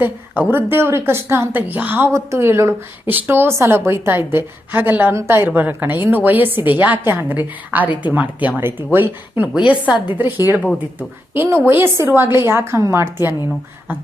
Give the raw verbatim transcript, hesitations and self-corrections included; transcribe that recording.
ಅವರದ್ದೇ ಅವ್ರಿಗೆ ಕಷ್ಟ ಅಂತ ಯಾವತ್ತೂ ಹೇಳೋಳು. ಎಷ್ಟೋ ಸಲ ಬೈತಾ ಇದ್ದೆ, ಹಾಗೆಲ್ಲ ಅಂತ ಇರಬಾರ ಕಣೆ, ಇನ್ನು ವಯಸ್ಸಿದೆ, ಯಾಕೆ ಹಂಗ್ರಿ ಆ ರೀತಿ ಮಾಡ್ತೀಯ ಮರೈತಿ, ವೈ ಇನ್ನು ವಯಸ್ಸಾದಿದ್ರೆ ಹೇಳ್ಬೋದಿತ್ತು, ಇನ್ನು ವಯಸ್ಸಿರುವಾಗಲೇ ಯಾಕೆ ಹಂಗೆ ಮಾಡ್ತೀಯ ನೀನು ಅಂತ.